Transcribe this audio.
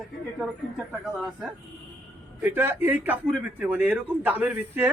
দেখেন, এটারও তিন চারটা কালার আছে। এটা এই কাপড়ের ভিতরে, মানে এরকম দামের ভিতরে।